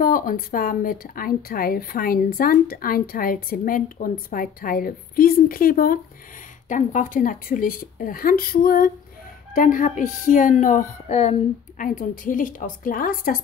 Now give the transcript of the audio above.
Und zwar mit ein Teil feinen Sand, ein Teil Zement und zwei Teile Fliesenkleber. Dann braucht ihr natürlich Handschuhe. Dann habe ich hier noch so ein Teelicht aus Glas. Das